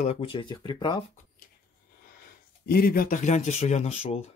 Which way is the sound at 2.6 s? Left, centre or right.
Left.